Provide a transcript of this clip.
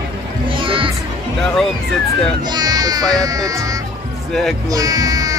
Stimmt's? Da oben sitzt er und feiert mit. Sehr cool.